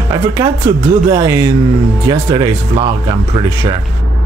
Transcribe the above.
I forgot to do that in yesterday's vlog, I'm pretty sure.